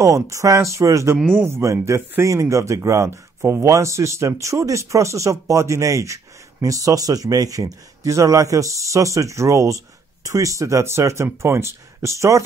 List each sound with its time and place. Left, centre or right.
0.0 s speech: right